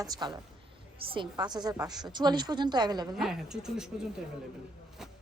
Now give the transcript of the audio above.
Colour same 5500, 44 পর্যন্ত available. হ্যাঁ, 44 পর্যন্ত অ্যাভেলেবেল।